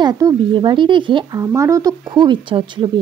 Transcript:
এত বিয়ে বাড়ি দেখে আমারও তো খুব ইচ্ছা হচ্ছিলো বিয়ে।